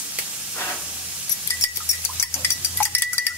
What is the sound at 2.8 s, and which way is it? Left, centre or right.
Cowbell, left.